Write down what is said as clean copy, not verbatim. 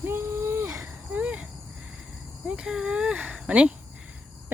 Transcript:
นี่ นี่ นี่ค่ะมานี่